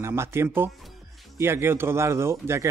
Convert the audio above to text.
Ganar más tiempo. Y aquí otro dardo, ya que